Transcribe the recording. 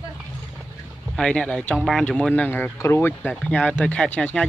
ហើយអ្នកដែលចង់បានជាមួយនឹងក្រួចដែលផ្ញើទៅខេត្តឆ្ងាយឆ្ងាយ។